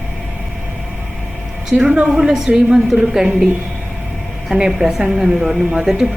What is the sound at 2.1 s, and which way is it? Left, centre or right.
Speech, centre.